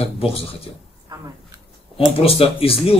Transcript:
Так Бог захотел. Он просто излил.